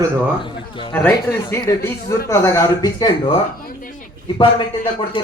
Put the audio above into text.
ರೈತರ seed DC ಸುಟ್ಟು ಹೋದಾಗ ಅವ್ರು ಬಿಚ್ಕೊಂಡು ಡಿಪಾರ್ಟ್ಮೆಂಟ್ ಇಂದ ಕೊಡ್ತೀವಿ.